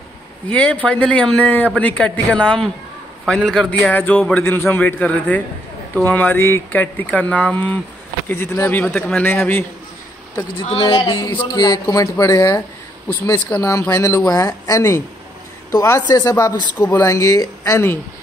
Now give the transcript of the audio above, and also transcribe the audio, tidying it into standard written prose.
ये फाइनली हमने अपनी कैटी का नाम फाइनल कर दिया है, जो बड़े दिनों से हम वेट कर रहे थे। तो हमारी कैटी का नाम के जितने अभी तक मैंने अभी तक जितने भी इसके कमेंट पड़े हैं उसमें इसका नाम फाइनल हुआ है एनी। तो आज से सब आप इसको बुलाएंगे एनी।